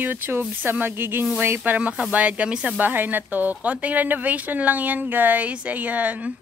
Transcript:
YouTube sa magiging way para makabayad kami sa bahay na to. Konting renovation lang yan, guys. Ayan.